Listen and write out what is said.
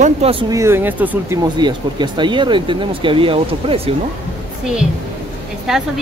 ¿Cuánto ha subido en estos últimos días? Porque hasta ayer entendemos que había otro precio, ¿no? Sí, está subiendo.